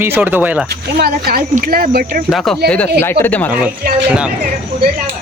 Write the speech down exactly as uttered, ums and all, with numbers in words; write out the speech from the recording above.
मी सोडतो पहिला. हे माझा काल कुठला बटर. दाखव हे, लायटर दे मला, बघ. लाव.